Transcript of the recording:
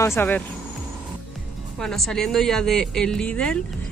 Vamos a ver. Bueno, saliendo ya de el Lidl,